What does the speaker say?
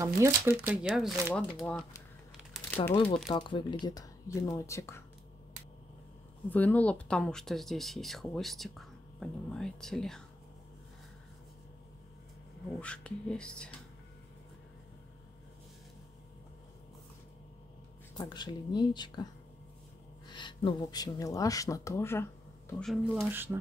Там несколько, я взяла два. Второй вот так выглядит енотик. Вынула, потому что здесь есть хвостик, понимаете ли. Ушки есть. Также линеечка. Ну, в общем, милашно тоже. Тоже милашно.